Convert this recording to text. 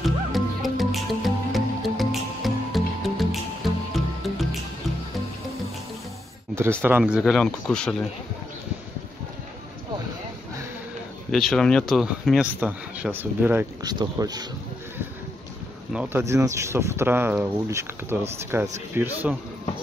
Это ресторан, где галенку кушали. Вечером нету места. Сейчас выбирай, что хочешь. Но вот 11 часов утра, уличка, которая стекается к пирсу.